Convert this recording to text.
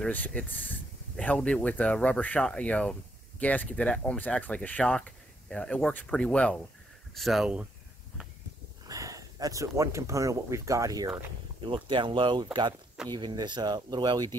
It's held it with a rubber shock, you know, gasket that almost acts like a shock. It works pretty well. So that's one component of what we've got here. You look down low, we've got even this little LED.